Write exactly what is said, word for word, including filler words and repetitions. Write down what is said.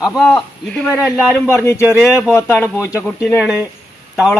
അപ്പൊ ഇതുവരെ എല്ലാരും പറഞ്ഞു ചെറിയ പോത്താണ്, പൂച്ചക്കുട്ടിനെയാണ്, തവള.